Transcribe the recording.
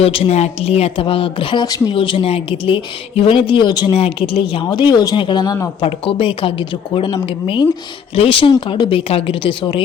ಯೋಜನೆ ಆಗಲಿ ಅಥವಾ ಗೃಹಲಕ್ಷ್ಮಿ ಯೋಜನೆ ಆಗಿರಲಿ, ಯುವನಿಧಿ ಯೋಜನೆ ಆಗಿರಲಿ, ಯಾವುದೇ ಯೋಜನೆಗಳನ್ನು ನಾವು ಪಡ್ಕೋಬೇಕಾಗಿದ್ರು ಕೂಡ ನಮಗೆ main ration card ಬೇಕಾಗಿರುತ್ತೆ. ಸೊ